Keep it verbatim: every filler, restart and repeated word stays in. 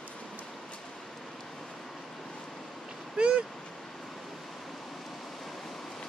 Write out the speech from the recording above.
Eh.